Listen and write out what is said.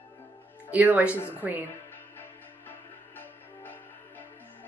Either way, she's a queen.